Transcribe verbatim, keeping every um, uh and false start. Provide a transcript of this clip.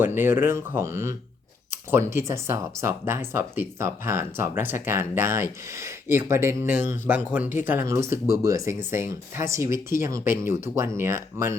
วนในเรื่องของ คนที่จะสอบสอบได้สอบติดสอบผ่านสอบราชการได้ อีกประเด็นหนึ่งบางคนที่กำลังรู้สึกเบื่อเบื่อเซ็งเซ็งถ้าชีวิตที่ยังเป็นอยู่ทุกวันนี้มัน